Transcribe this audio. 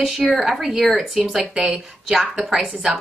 This year, every year it seems like they jack the prices up.